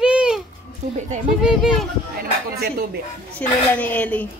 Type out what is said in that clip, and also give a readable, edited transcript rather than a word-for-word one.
Tubi tayo. Si Bibi. Ay naman ko siya tubi. Si Lola ni Ellie.